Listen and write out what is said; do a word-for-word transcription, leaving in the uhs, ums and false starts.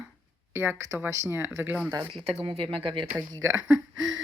Jak to właśnie wygląda, dlatego mówię mega wielka giga.